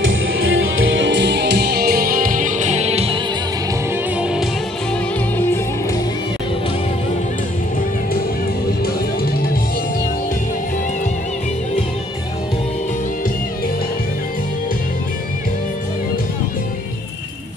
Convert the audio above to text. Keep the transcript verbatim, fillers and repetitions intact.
(no speech)